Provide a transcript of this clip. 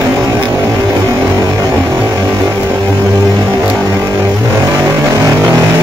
(no speech)